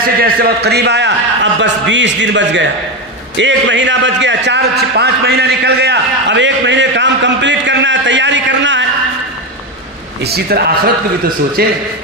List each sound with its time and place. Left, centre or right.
0.0 s a man's voice: right
10.2 s a man's voice: right